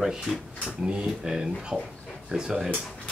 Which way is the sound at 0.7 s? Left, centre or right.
Centre.